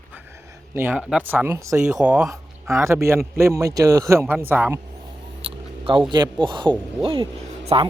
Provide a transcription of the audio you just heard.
นี่ฮะดัตสันสี่ขอหาทะเบียนเล่มไม่เจอเครื่อง1,300เก่าเก็บ โอ้โห3